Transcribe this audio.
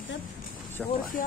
Ҫапла.